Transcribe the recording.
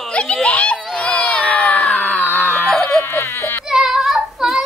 Look at this!